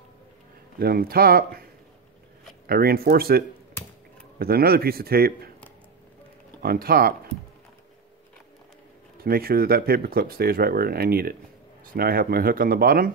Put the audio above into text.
Then on the top, I reinforce it with another piece of tape on top to make sure that that paper clip stays right where I need it. So now I have my hook on the bottom.